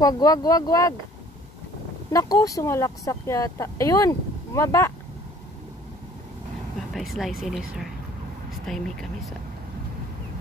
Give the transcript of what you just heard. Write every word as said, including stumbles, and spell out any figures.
Wag, wag, wag, wag. Naku, sumalaksak yata. Ayun, bumaba. Papa-slice ni sir. Stay kami sa.